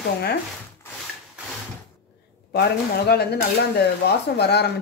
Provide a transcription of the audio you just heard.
பாருங்க, மிளகாலேருந்து நல்லா அந்த வாசம் வர ஆரம்பிச்சு.